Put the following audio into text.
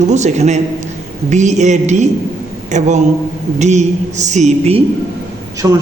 ত্রিভুজ, এখানে BAD এবং DCB সমান।